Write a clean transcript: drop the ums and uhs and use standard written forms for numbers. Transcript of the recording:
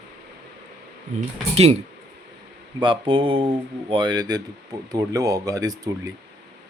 King बापू oil ते तोडलं, गादीच तोडली.